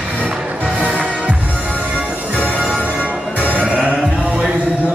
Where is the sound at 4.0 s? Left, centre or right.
Centre.